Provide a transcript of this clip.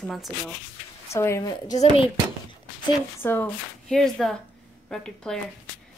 Months ago. So wait a minute, just let me see. So here's the record player.